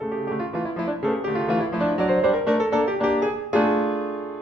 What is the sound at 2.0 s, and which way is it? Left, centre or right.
Music, centre.